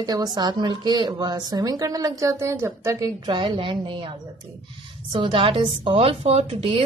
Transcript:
वो साथ मिलके स्विमिंग करने लग जाते हैं जब तक एक ड्राई लैंड नहीं आ जाती। So that is all for today.